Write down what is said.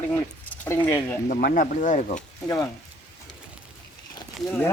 உடைக்க முடியாது. இந்த மண் அப்படி தான் இருக்கும். இங்கே வாங்க.